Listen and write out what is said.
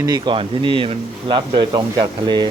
นี่ก่อนที่นี่มันรับโดยตรงจากทะเล